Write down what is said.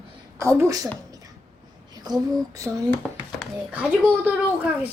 거북선입니다. 네, 거북선 네, 가지고 오도록 하겠습니다.